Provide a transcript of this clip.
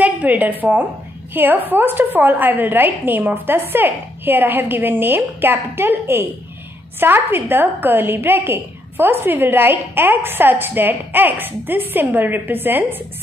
Set builder form. Here first of all I will write name of the set. Here I have given name capital A. Start with the curly bracket. First we will write x such that x, this symbol represents